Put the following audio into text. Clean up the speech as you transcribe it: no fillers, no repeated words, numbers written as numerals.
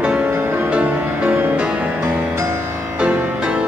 (no speech)